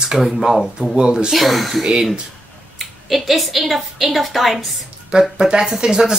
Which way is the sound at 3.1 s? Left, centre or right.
Centre.